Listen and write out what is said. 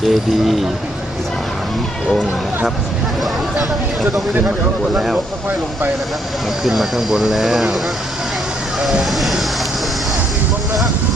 จดีย์สามองค์นะครับ ขึ้นมาข้างบนแล้ว ค่อยๆลงไปนะครับ เราขึ้นมาข้างบนแล้ว ลงนะฮะ